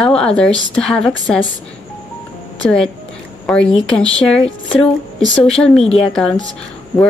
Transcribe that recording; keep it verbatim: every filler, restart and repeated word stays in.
Others to have access to it, or you can share through the social media accounts where.